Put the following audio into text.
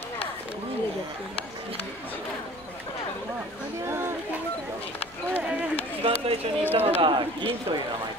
一番最初にいたのが銀という名前。